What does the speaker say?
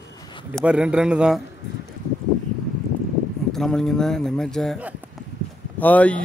கண்டிப்பாக 2 ரன்னு தான். முத்துராமலிங்கம் தான் இந்த மேட்சை.